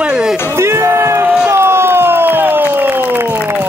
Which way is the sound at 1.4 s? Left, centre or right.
Right.